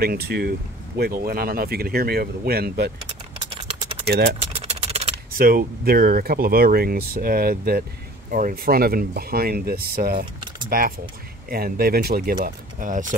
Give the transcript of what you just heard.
To wiggle, and I don't know if you can hear me over the wind, but hear that? So there are a couple of O-rings that are in front of and behind this baffle, and they eventually give up. So